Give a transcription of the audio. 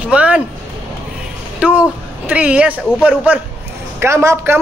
1 2 3, yes, ऊपर ऊपर, come up come.